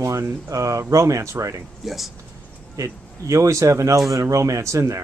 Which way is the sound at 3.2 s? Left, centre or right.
Right.